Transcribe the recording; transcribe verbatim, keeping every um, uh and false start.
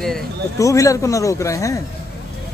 तो two wheeler को न रोक रहे हैं।